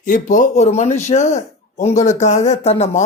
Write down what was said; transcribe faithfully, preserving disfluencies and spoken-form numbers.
இப்போ ஒரு மனுஷன் உங்களுக்காக தன்னை.